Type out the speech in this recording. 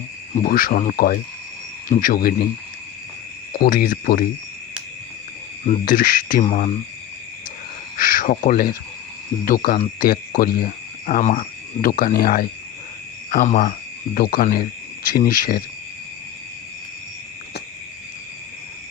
ভূষণ কয়, যোগিনী, কুড়ির পরী, দৃষ্টিমান, সকলের দোকান ত্যাগ করিয়া আমার দোকানে আয়, আমার দোকানের জিনিসের।